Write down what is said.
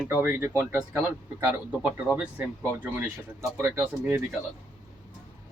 হবে এই যে কন্ট্রাস্ট কালার, দোপাট্টার হবে সেম জমিনের সাথে। তারপর একটা আছে মেহেদি কালার।